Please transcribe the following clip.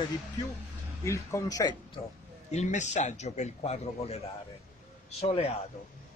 Di più il concetto, il messaggio che il quadro vuole dare. Soleado.